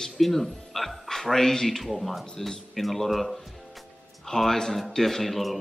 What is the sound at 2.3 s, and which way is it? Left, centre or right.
Speech, centre.